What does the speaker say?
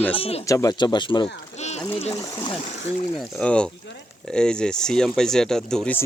মাছ, চাবাস চাবাস মারো। আমি এটা চিংড়ি মাছ। ও, এই যে সিএম পাইছে এটা দড়ি।